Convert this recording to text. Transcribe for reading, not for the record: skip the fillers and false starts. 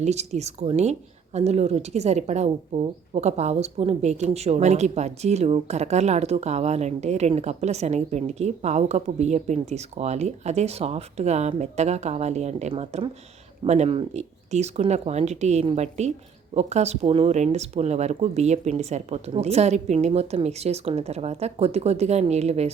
జల్లించి తీసుకొని అందులో రుచికి సరిపడా ఉప్పు, ఒక పావు spoon baking soda. మనకి బజ్జీలు కరకరలాడుతూ కావాలంటే 2 కప్పుల శనగపిండికి పావు కప్పు బియ్యపిండి తీసుకోవాలి. అదే సాఫ్ట్గా మెత్తగా కావాలి అంటే మాత్రం మనం తీసుకున్న క్వాంటిటీని బట్టి 1 స్పూను 2 స్పూన్ల వరకు బియ్య పిండి సరిపోతుంది. ఒకసారి పిండి మొత్తం మిక్స్ చేసుకున్న తర్వాత కొద్ది కొద్దిగా నీళ్లు.